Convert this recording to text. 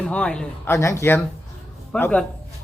ห้อยเลย เอาหยังเขียน เพิ่นก็